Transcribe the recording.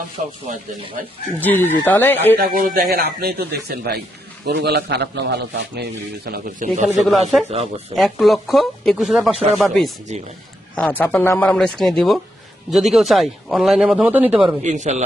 সব সময়ের জন্য ভাই। জি জি জি তাহলে একটা গরু দেখেন, আপনিই তো দেখছেন ভাই, গরুগুলা খারাপ না ভালো তো আপনি বিবেচনা করছেন। এখানে যেগুলো আছে অবশ্যই 1,21,500 টাকা পার পিস। জি ভাই। আচ্ছা, আপনার নাম্বার আমরা স্ক্রিনে দিব, যদি কেউ চাই অনলাইনের মাধ্যমে তো নিতে পারবে। ইনশাল্লাহ।